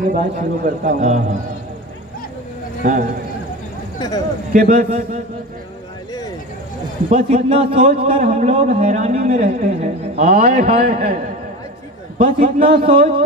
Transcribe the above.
बात शुरू करता हूँ। हाँ। कि बस इतना सोचकर हम लोग हैरानी में रहते हैं। हाय हाय हाय। बस इतना सोच।